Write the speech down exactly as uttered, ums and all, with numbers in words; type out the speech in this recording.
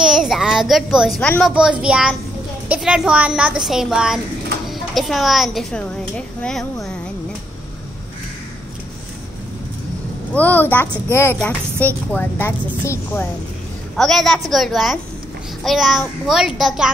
Is a good pose. One more pose, Viaan. Different one, not the same one. Different one, different one, different one. Ooh, that's a good. That's a sick one. That's a sick one. Okay, that's a good one. Okay, now hold the camera.